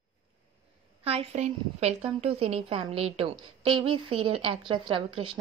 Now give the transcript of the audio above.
Hi friend, welcome to Cine Family 2. TV serial actress Ravikrishna.